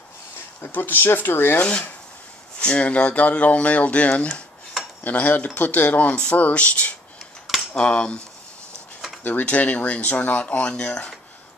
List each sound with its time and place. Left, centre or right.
0.7 s speech: left
1.6 s speech: left
9.2 s speech: left